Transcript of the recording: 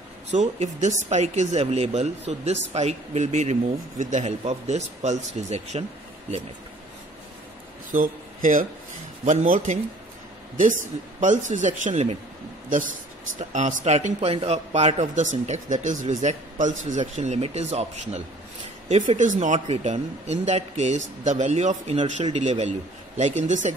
So if this spike is available, so this spike will be removed with the help of this pulse rejection limit. So here one more thing, this pulse rejection limit, the starting point of part of the syntax, that is reject pulse rejection limit, is optional. If it is not written, in that case the value of inertial delay value, like in this